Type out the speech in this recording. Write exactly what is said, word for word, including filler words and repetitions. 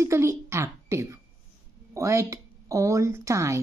Physically active at all time.